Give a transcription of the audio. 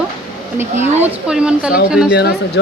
মানে হিউজ পরিমাণ কালেকশন আছে।